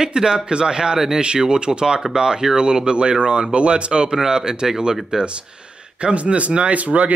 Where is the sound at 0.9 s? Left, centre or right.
Centre.